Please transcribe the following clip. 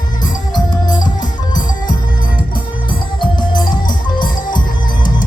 (no speech)